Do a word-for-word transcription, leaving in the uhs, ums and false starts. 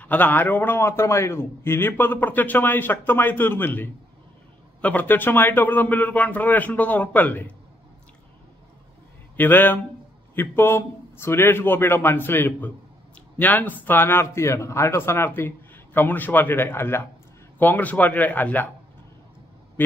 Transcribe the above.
അത് ആരോപണം മാത്രമായിരുന്നു. ഇനിയിപ്പോൾ അത് പ്രത്യക്ഷമായി ശക്തമായി തീർന്നില്ലേ? അത് പ്രത്യക്ഷമായിട്ട് അവർ തമ്മിലൊരു കോൺഫെഡറേഷൻ ഉണ്ടെന്ന് ഉറപ്പല്ലേ? ഇത് ഇപ്പോൾ സുരേഷ് ഗോപിയുടെ മനസ്സിലിരിപ്പ്, ഞാൻ സ്ഥാനാർത്ഥിയാണ്. ആരുടെ സ്ഥാനാർത്ഥി? കമ്മ്യൂണിസ്റ്റ് പാർട്ടിയുടെ അല്ല, കോൺഗ്രസ് പാർട്ടിയുടെ അല്ല.